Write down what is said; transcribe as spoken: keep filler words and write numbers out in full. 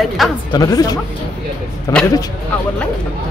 ተናደደች ተናደደች። አዎ ወላሂ።